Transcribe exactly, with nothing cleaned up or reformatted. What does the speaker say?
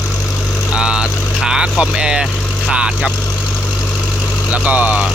อ่าขาคอมแอร์ขาดครับ แล้วก็